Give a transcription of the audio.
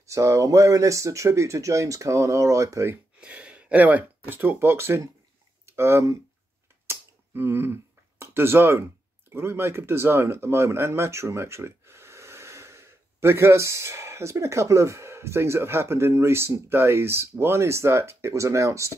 So I'm wearing this as a tribute to James Caan, RIP. Anyway, let's talk boxing. DAZN. What do we make of DAZN at the moment? And Matchroom, actually. Because there's been a couple of things that have happened in recent days. One is that it was announced